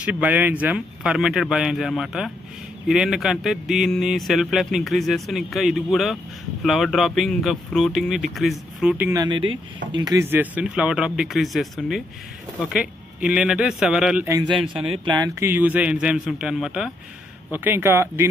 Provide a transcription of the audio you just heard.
Bio enzyme, fermented bio enzyme అనమాట. ఇది ఎందుకంటే దీన్ని సెల్ఫ్ లైఫ్ని ఇంక్రీజ్ చేస్తుంది. ఇంకా ఇది కూడా ఫ్లవర్ డ్రాపింగ్ ఇంకా ఫ్రూటింగ్ని ఫ్రూటింగ్ అనేది ఇంక్రీజ్ చేస్తుంది, flower drop decrease చేస్తుంది. ఓకే, ఇందులో ఏంటంటే సెవరల్ ఎంజైమ్స్ అనేది ప్లాంట్కి యూజ్ అయ్యే ఎంజైమ్స్ ఉంటాయి అనమాట. ఓకే, ఇంకా దీని